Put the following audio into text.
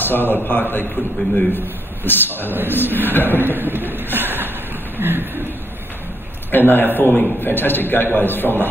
Silo Park, they couldn't remove the silos. And they are forming fantastic gateways from the